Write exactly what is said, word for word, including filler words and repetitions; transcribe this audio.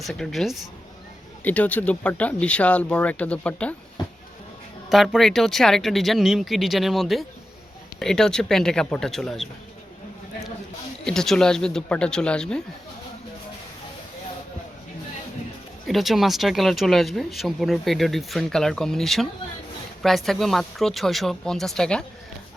একটা ড্রেস। এটা হচ্ছে দোপাট্টা, বিশাল বড় একটা দোপাট্টা। তারপরে এটা হচ্ছে আরেকটা ডিজাইন, নিমকি ডিজাইনের মধ্যে। এটা হচ্ছে প্যান্টের কাপড়টা চলে আসবে, এটা চলে আসবে, দোপাট্টা চলে আসবে। এটা হচ্ছে মাস্টার কালার চলে আসবে, সম্পূর্ণরূপে এটা different colour combination. Price থাকবে মাত্র ছয়শো পঞ্চাশ টাকা।